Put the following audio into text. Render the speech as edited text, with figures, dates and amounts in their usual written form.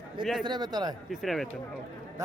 हे तिसऱ्या वेताला आहे. तिसऱ्या वेतन, ओके.